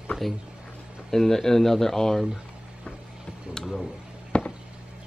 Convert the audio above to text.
Thing. And another arm. Gorilla.